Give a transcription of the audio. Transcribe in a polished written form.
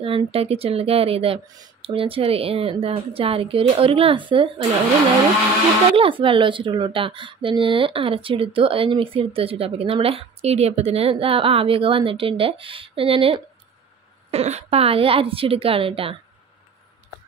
ആണ് കിച്ചണിൽ കയറിയത്. അപ്പോൾ ഞാൻ ചെറിയ എന്താ ജാറിക്ക് ഒരു ഗ്ലാസ് അല്ല ഒരു മുക്കാൽ ഗ്ലാസ് വെള്ളം ഒഴിച്ചിട്ടുള്ളൂ കേട്ടോ. അത് ഞാൻ അരച്ചെടുത്തു. അത് കഴിഞ്ഞ് മിക്സി എടുത്ത് വെച്ചിട്ട് അപ്പോഴേക്കും നമ്മുടെ ഇടിയപ്പത്തിന് ആവിയൊക്കെ വന്നിട്ടുണ്ട്. ഞാൻ പാൽ അരിച്ചെടുക്കുകയാണ് കേട്ടോ.